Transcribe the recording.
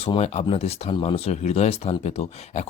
সময় আপনাদের স্থান মানুষের হৃদয়ে স্থান পেত, এখন।